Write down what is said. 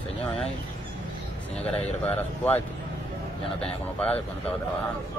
Señor ahí, el señor quería que yo le pagara su cuarto. Yo no tenía cómo pagar porque no estaba trabajando.